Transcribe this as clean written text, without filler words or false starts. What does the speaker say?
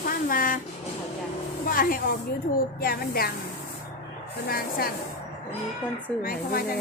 ความว่า บ่เข้าใจ บ่ให้ออก YouTube อย่ามันดัง เพิ่นว่าจั่งซั่น มีคนซื้อ หมายความว่าจัง ให้อยู่แล